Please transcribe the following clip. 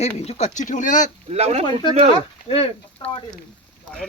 हे भेंचो कच्ची ठेवली ना. लावण्या फुटलं. ए.